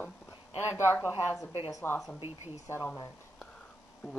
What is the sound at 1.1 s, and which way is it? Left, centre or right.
Speech, right.